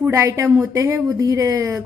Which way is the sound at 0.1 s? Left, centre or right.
Right.